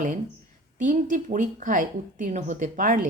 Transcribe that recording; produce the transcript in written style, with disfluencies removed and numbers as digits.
তিনটি পরীক্ষায় উত্তীর্ণ হতে পারলে।